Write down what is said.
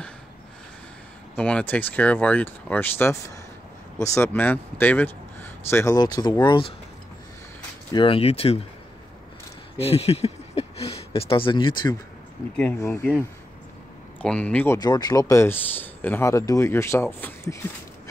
The one that takes care of our stuff. What's up, man? David, say hello to the world. You're on YouTube. ¿Qué? Estás en YouTube. ¿Y qué? ¿Con quién? Conmigo, George Lopez, and how to do it yourself.